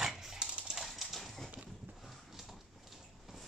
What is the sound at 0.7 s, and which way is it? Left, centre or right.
Clip-clop, centre.